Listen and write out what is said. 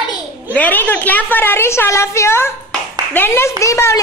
Very good. Clap for Harish, all of you. When is Deepavali?